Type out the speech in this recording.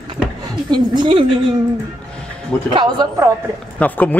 Em causa própria. Não, ficou muito.